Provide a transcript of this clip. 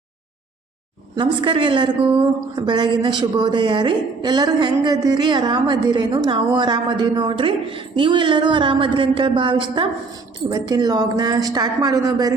ನಮಸ್ಕಾರ ಎಲ್ಲರಿಗೂ, ಬೆಳಗಿನ ಶುಭೋದಯ ರೀ. ಎಲ್ಲರೂ ಹೆಂಗದಿರಿ? ಆರಾಮದಿರೇನು? ನಾವು ಆರಾಮದೀವಿ ನೋಡ್ರಿ. ನೀವು ಎಲ್ಲರೂ ಆರಾಮದ್ರಿ ಅಂತೇಳಿ ಭಾವಿಸ್ತಾ ಇವತ್ತಿನ ಲಾಗ್ನ ಸ್ಟಾರ್ಟ್ ಮಾಡೋಣ ಬರ್ರಿ.